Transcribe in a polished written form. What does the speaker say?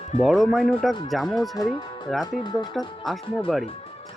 বড় মাইনুটাক জামো ছাড়ি, রাতির 10টাত আসমো বাড়ি।